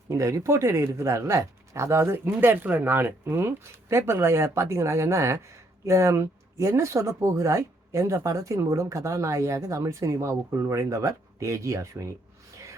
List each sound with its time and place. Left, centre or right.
0.1 s speech: right